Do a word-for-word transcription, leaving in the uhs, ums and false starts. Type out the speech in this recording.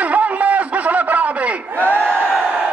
Long March ঘোষণা করা হবে।